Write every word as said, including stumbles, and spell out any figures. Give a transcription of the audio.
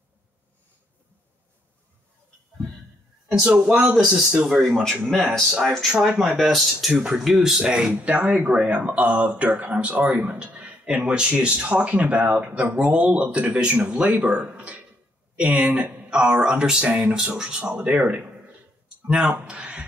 And so while this is still very much a mess, I've tried my best to produce a diagram of Durkheim's argument, in which he is talking about the role of the division of labor in our understanding of social solidarity. Now,